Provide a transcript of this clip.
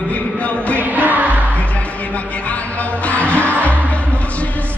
We know, we know. 그 자리에 맞게 I know, I know.